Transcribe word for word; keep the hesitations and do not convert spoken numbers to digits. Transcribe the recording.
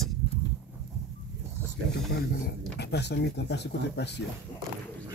Pase mitan, pase kote pase.